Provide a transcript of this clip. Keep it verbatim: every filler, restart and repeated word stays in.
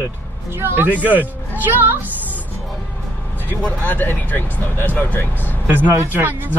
Joss. Is it good? Joss! Did you want to add any drinks though? There's no drinks. There's no drink. That's fine, that's